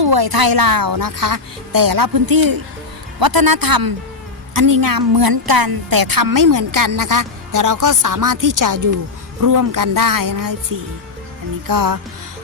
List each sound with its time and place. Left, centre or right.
0.0 s a woman's voice: right